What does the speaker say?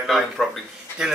Line properly.